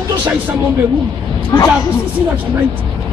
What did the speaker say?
Kutoshaisa mombe hunhu kuti hakusisina zvamaita.